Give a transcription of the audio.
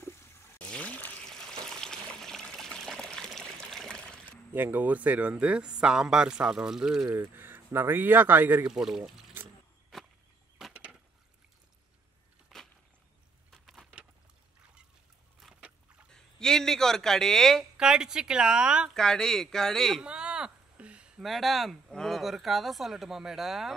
எங்கள் ஊர் சைடு வந்து சாம்பார் சாதம் வந்து நிறையா காய்கறிக்கு போடுவோம். இன்னைக்கு ஒரு கடி கடிச்சுக்கலாம். கடி கடி. மேடம், உங்களுக்கு ஒரு கதை சொல்லட்டுமா மேடம்?